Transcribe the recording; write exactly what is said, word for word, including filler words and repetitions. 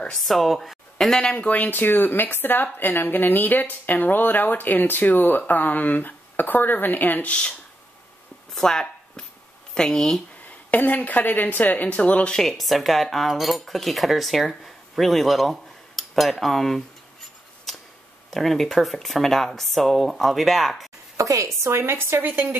So, and then I'm going to mix it up, and I'm gonna knead it and roll it out into um, a quarter of an inch flat thingy, and then cut it into, into little shapes. I've got uh, little cookie cutters here, really little, but um, they're gonna be perfect for my dogs. So I'll be back. Okay, so I mixed everything